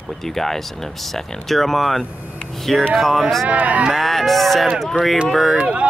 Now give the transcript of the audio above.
With you guys in a second. Cheer 'em on. Here comes Matt Senft Greenberg.